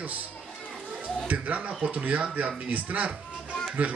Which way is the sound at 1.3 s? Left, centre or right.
Right.